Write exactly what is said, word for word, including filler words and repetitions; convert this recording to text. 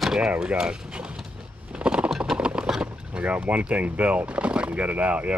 Yeah, we got we got one thing built. If I can get it out. Yeah.